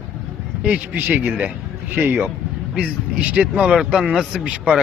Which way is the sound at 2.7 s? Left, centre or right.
Centre.